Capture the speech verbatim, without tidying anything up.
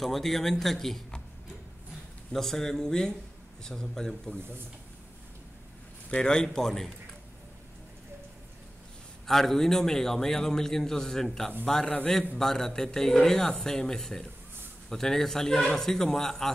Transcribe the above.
Automáticamente aquí. No se ve muy bien, eso se para allá un poquito, ¿no? Pero ahí pone Arduino Mega, Omega dos mil quinientos sesenta, barra dev, barra T T Y C M cero. Os tiene que salir algo así como A.